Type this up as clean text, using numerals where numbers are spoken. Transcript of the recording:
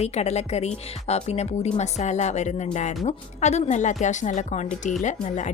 കടലക്കറി, പിന്നെ പൂരി മസാല വരുന്നുണ്ടായിരുന്നു. അതും നല്ല അത്യാവശ്യം നല്ല ക്വാണ്ടിറ്റിയിൽ നല്ല.